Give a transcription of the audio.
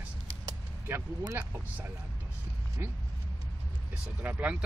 Que acumula oxalatos. Es otra planta.